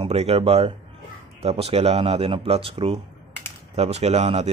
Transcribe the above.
Breaker bar. Tapos kailangan natin ng flat screw. Tapos kailangan natin